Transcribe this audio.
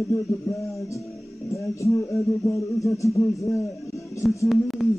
The band. Thank you, everybody. Ifechukwu is here. Chichili is